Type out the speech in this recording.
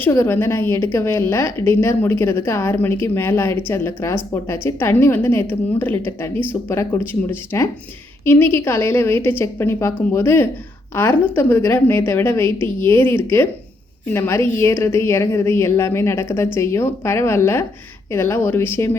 Sugar வந்து நான் எடுக்கவே இல்லை. டின்னர் முடிக்கிறதுக்கு 6 மணிக்கு மேலே ஆகிடுச்சு. அதில் கிராஸ் போட்டாச்சு. தண்ணி வந்து நேற்று 3.5 லிட்டர் தண்ணி சூப்பராக குடிச்சு முடிச்சிட்டேன். இன்றைக்கி காலையில் வெயிட்டை செக் பண்ணி பார்க்கும்போது 650 கிராம் நேற்றை விட வெயிட்டு ஏறி இருக்குது. இந்த மாதிரி ஏறுறது இறங்குறது எல்லாமே நடக்க தான் செய்யும். பரவாயில்ல, இதெல்லாம் ஒரு விஷயமே.